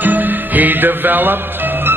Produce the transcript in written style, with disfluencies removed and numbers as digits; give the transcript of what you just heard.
He developed.